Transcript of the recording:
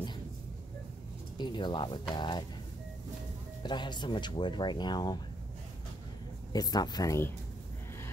You can do a lot with that. But I have so much wood right now. It's not funny.